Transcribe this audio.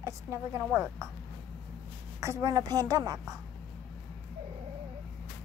It's never gonna work. Because we're in a pandemic.